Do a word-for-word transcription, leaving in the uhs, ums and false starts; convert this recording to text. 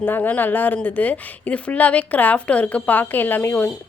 இருந்தாங்க, நல்லா இருந்தது. இது ஃபுல்லாகவே கிராஃப்ட் ஒர்க்கு, பார்க்க எல்லாமே.